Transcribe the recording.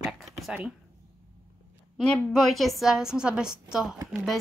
Tak, sorry. Nebojte sa, ja som sa bez.